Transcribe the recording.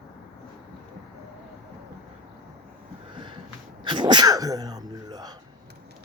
Elhamdülillah.